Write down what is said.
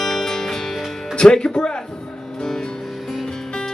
Take a breath.